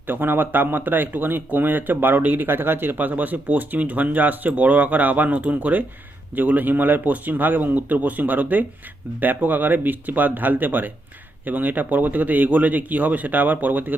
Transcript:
তখন আবার তাপমাত্রা একটুখানি কমে যাচ্ছে 12 ডিগ্রি কাছাকাছি। এর পাশাপাশি পশ্চিমী ঝঞ্ঝা আসছে বড় আকারে আবার নতুন করে, যেগুলো হিমালয়ের পশ্চিম ভাগ এবং উত্তর পশ্চিম ভারতে ব্যাপক আকারে বৃষ্টিপাত ঢালতে পারে এবং এটা পরবর্তীকালে এগোলে যে কী হবে সেটা আবার পরবর্তীকালে।